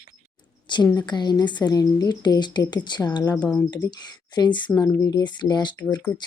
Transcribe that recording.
చిన్న కాయ అయినా సరే అండి, టేస్ట్ అయితే చాలా బాగుంటుంది. ఫ్రెండ్స్, మన వీడియోస్ లాస్ట్ వరకు.